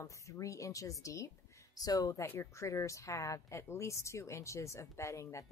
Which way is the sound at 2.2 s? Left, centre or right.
Left.